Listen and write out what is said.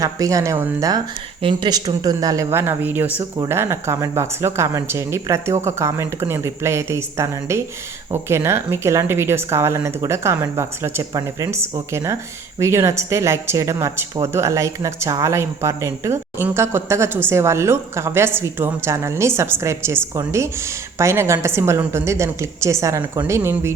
హ్యాపీగానే ఉందా, ఇంట్రెస్ట్ ఉంటుందా లేవా నా వీడియోస్ కూడా నాకు కామెంట్ బాక్స్లో కామెంట్ చేయండి. ప్రతి ఒక్క కామెంట్కు నేను రిప్లై అయితే ఇస్తానండి, ఓకేనా? మీకు ఎలాంటి వీడియోస్ కావాలన్నది కూడా కామెంట్ బాక్స్లో చెప్పండి ఫ్రెండ్స్, ఓకేనా? వీడియో నచ్చితే లైక్ చేయడం మర్చిపోవద్దు. ఆ లైక్ నాకు చాలా ఇంపార్టెంట్. ఇంకా కొత్తగా చూసేవాళ్ళు కావ్య స్వీట్ హోమ్ ఛానల్ని సబ్స్క్రైబ్ చేసుకోండి. పైన గంట సింబల్ ఉంటుంది, దాన్ని క్లిక్ చేశారనుకోండి నేను.